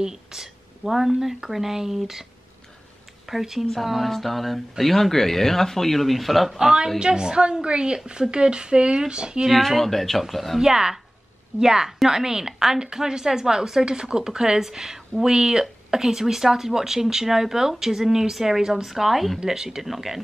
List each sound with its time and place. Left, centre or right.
0.0 s a woman's voice: centre
3.3 s speech: centre
6.5 s a woman's voice: centre
9.5 s speech: centre
10.6 s a woman's voice: centre
19.4 s a woman's voice: centre